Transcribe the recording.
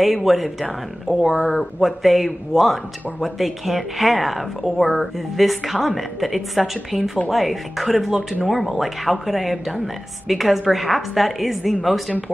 They would have done, or what they want, or what they can't have, or this comment that it's such a painful life, I could have looked normal, like how could I have done this? Because perhaps that is the most important